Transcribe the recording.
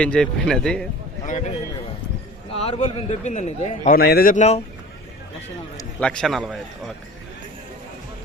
Change అయిపోయినది. 6 బోలు మీద దొబ్బిందండి ఇది. అవునా? ఏదో చెప్పినావు? 1,45,000. ఓకే.